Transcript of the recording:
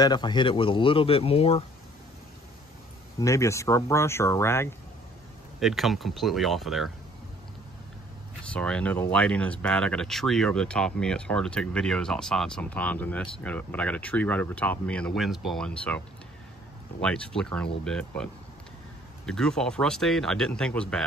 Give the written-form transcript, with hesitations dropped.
If I hit it with a little bit more, maybe a scrub brush or a rag, it'd come completely off of there. Sorry, I know the lighting is bad. I got a tree over the top of me. It's hard to take videos outside sometimes in this, but I got a tree right over top of me and the wind's blowing, so the light's flickering a little bit. But the Goof Off RustAid, I didn't think was bad.